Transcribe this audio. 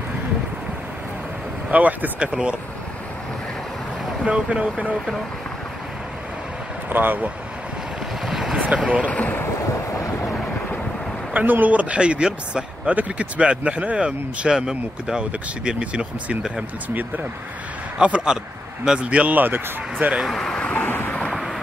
ها واحد تسقي في الورد. فين هو فين هو فين هو فين هو؟ راه هو تسقي في الورد. وعندهم الورد حي ديال بصح، هذاك اللي كيتباع عندنا حنايا مشامم وكذا وداك الشيء ديال 250 درهم 300 درهم. ها في الأرض نازل ديال الله داك الشيء زارعينه.